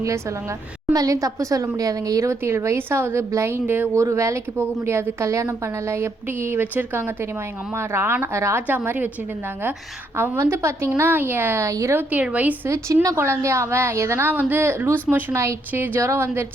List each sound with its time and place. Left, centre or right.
0.0 s a woman's voice: right
8.6 s a woman's voice: right
10.3 s a woman's voice: right
11.9 s a woman's voice: centre
12.6 s a woman's voice: right